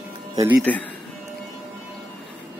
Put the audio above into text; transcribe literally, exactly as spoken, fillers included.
Elite.